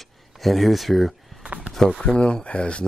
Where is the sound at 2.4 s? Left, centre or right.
Left.